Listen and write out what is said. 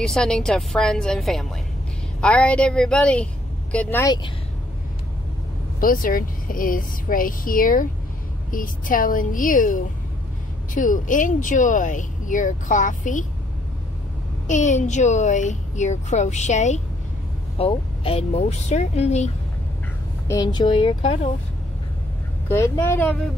Sending to friends and family. All right, everybody. Good night. Blizzard is right here. He's telling you to enjoy your coffee, enjoy your crochet. Oh, and most certainly enjoy your cuddles. Good night, everybody.